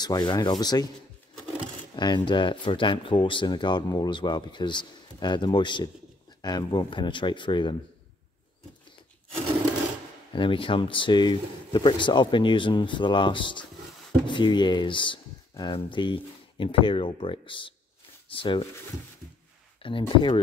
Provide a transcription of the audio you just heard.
Way round, obviously, and for a damp course in a garden wall as well, because the moisture won't penetrate through them. And then we come to the bricks that I've been using for the last few years, the Imperial bricks. So an Imperial